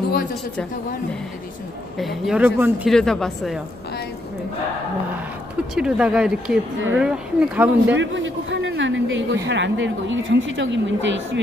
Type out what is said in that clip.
진짜. 누워져서 좋다고 하는 분들이 좀 네, 여러 번 들여다봤어요. 아이고. 와, 토치로다가 이렇게 불을 한 가운데. 물 부니까 화는 나는데 이거 잘 안 되는 거. 이게 정치적인 문제.